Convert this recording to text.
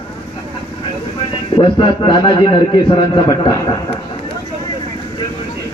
वस्ताद तानाजी नरके सरांचा पट्टा.